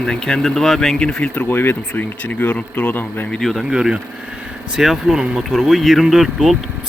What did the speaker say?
Kendinde var, ben yine filtre koyuverdim suyun içini, görünüp dur odan ben videodan görüyorum. Seaflo'nun motoru bu, 24 volt.